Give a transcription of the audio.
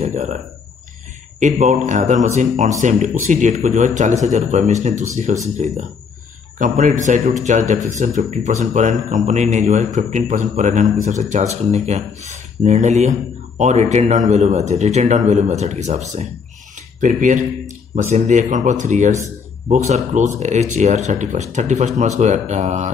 जा रहा है। It bought another machine on same day, उसी डेट को जो है 40,000 रुपये में इसने दूसरी मशीन खरीदा। Company decide to charge depreciation 15% per annum. Company ने जो है 15% पर एनम के हिसाब से चार्ज करने का निर्णय लिया और written down value method के हिसाब से। Prepare machinery account for 3 years. Books are close each year 31 March को।